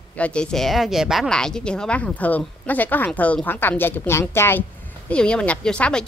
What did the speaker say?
Rồi chị sẽ về bán lại chứ chị không có bán hàng thường. Nó sẽ có hàng thường khoảng tầm vài chục ngàn chai. Ví dụ như mình nhập vô 60-70.